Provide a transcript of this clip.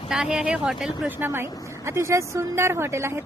आता हे आहे हॉटेल कृष्णामाई. अतिशय सुंदर हॉटेल आहे.